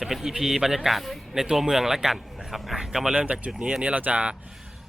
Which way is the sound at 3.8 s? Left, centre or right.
Right.